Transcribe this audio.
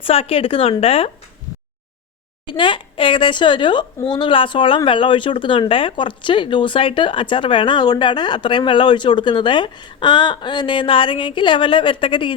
ആക്കി എടുക്കുന്നുണ്ട്. പിന്നെ ഏകദേശം ഒരു 3 ഗ്ലാസോളം വെള്ളം ഒഴിച്ചു കൊടുക്കുന്നുണ്ട്. കുറച്ച് ലൂസായിട്ട് അച്ചാർ വേണം, അതുകൊണ്ടാണ് അത്രയും വെള്ളം ഒഴിച്ചു കൊടുക്കുന്നത്. പിന്നെ നാരങ്ങയ്ക്ക് ലെവൽ വരത്തക്ക.